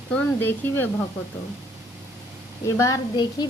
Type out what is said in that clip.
দেখিবে ভকত। এবার দেখি।